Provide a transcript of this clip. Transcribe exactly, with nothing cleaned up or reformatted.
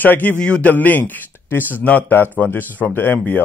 I give you the link. This is not that one. This is from the N B L.